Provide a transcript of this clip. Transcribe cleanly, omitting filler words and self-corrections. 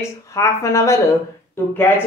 Half an hour to catch.